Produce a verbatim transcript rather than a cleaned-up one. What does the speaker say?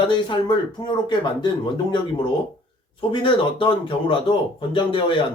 인간의 삶을 풍요롭게 만든 원동력이므로 소비는 어떤 경우라도 권장되어야 한다.